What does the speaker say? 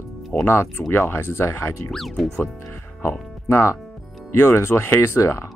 哦，那主要还是在海底轮的部分。好，那也有人说黑色啊。